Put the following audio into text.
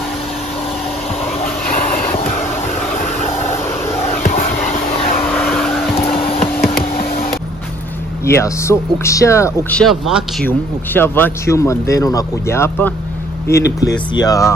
Yeah, so ukisha vacuum and then unakuja hapa. Hii ni place ya